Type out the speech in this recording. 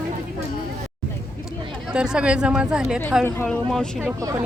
तर सगळे जमा झालेत हळूहळू, मावशी लोक पण.